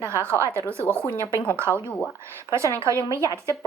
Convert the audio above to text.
นะคะ เขาอาจจะรู้สึกว่าคุณยังเป็นของเขาอยู่อะเพราะฉะนั้นเขายังไม่อยากที่จะ